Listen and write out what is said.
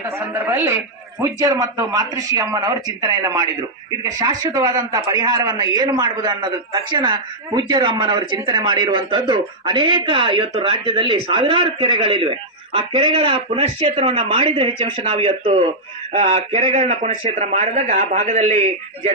ಸಂದರ್ಭದಲ್ಲಿ ಪೂಜ್ಯರು ಮತ್ತು ಮಾತೃಶ್ರೀ ಅಮ್ಮನವರು ಚಿಂತನೆಯನ್ನ ಮಾಡಿದ್ರು. ಇದಕ್ಕೆ ಶಾಶ್ವತವಾದಂತಹ ಪರಿಹಾರವನ್ನ ಏನು ಮಾಡುವುದು ಅನ್ನೋದು ತಕ್ಷಣ ಪೂಜ್ಯರು ಅಮ್ಮನವರು ಚಿಂತನೆ ಮಾಡಿರುವಂತದ್ದು. ಅನೇಕ ಇವತ್ತು ರಾಜ್ಯದಲ್ಲಿ ಸಾವಿರಾರು ಕೆರೆಗಳಿವೆ. ಆ ಕೆರೆಗಳ ಪುನಶ್ಚೇತನವನ್ನ ಮಾಡಿದ್ರೆ ಹೆಚ್ಚು ಅಂಶ ನಾವು ಇವತ್ತು ಕೆರೆಗಳನ್ನ ಪುನಶ್ಚೇತನ ಮಾಡಿದಾಗ ಆ ಭಾಗದಲ್ಲಿ.